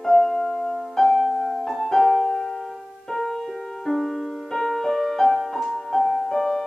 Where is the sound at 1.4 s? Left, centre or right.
Left.